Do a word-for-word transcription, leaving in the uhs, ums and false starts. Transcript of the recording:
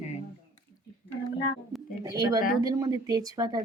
এবার দুধের মধ্যে তেজপাতা।